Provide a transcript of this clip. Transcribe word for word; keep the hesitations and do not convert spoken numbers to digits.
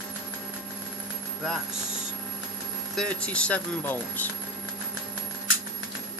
That's thirty-seven volts.